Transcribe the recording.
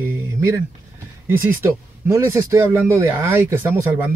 Miren, insisto, no les estoy hablando de, ay, que estamos salvando.